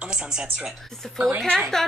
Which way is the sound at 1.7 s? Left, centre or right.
Centre.